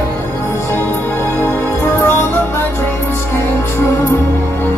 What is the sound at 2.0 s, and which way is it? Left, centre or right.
Music, left.